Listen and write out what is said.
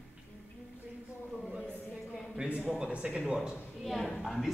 Principal for the second Principal for the second what? Year. And this